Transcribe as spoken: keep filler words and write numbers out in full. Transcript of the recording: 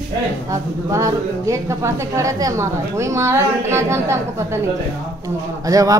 अब बाहर गेट के पास खड़े थे, मारा कोई मारा कितना जन था हमको पता नहीं चला। अच्छा, वहाँ।